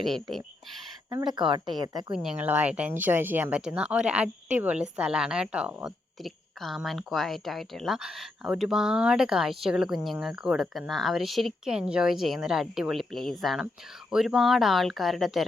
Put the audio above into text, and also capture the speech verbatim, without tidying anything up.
പിടികിട്ടി. നമ്മുടെ കോട്ടയത്ത് കുഞ്ഞുങ്ങളുമായിട്ട് എൻജോയ് ചെയ്യാൻ പറ്റുന്ന ഒരു അടിപൊളി സ്ഥലമാണ് കേട്ടോ. ഒത്തിരി calm and quiet ആയിട്ടുള്ള ഒരുപാട് കാഴ്ചകൾ കുഞ്ഞുങ്ങൾക്ക് കൊടുക്കുന്ന, അവർ ശരിക്കും എൻജോയ് ചെയ്യുന്ന ഒരു അടിപൊളി പ്ലേസാണ്. ഒരുപാട് ആൾക്കാരുടെ തിരക്ക്.